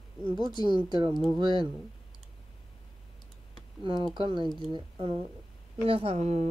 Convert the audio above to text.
墓地に行ったら戻れんの？まあわかんないんでね。皆さん、